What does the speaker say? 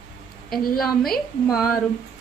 எல்லாமே மாறும்.